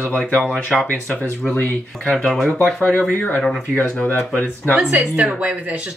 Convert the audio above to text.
Like the online shopping and stuff is really kind of done away with Black Friday over here. I don't know if you guys know that, but it's not. I wouldn't say it's done away with it. It's just